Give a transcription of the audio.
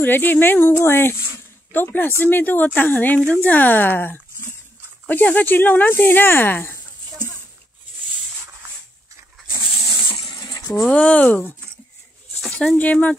Để đi mấy ngủ rồi tốt là xin mấy tôi tặng em đúng giờ. Ôi chà cái chuyện lâu lắm thế nè. Ồ, sân chế mà.